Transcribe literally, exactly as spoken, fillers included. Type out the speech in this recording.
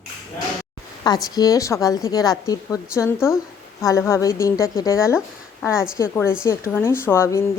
আজকে সকাল থেকে রাত্রির পর্যন্ত ভালোভাবেই দিনটা কেটে গেল। আর আজকে করেছি একটুখানি সোয়াবিন।